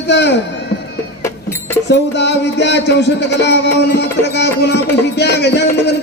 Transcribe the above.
14 विद्या 64 कला 52 मात्र का कोणापशी त्या गजानन.